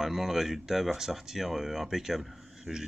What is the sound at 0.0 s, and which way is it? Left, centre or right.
Speech, centre.